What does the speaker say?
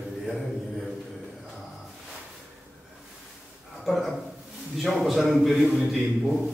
Vedere, venire a, diciamo, passare un periodo di tempo.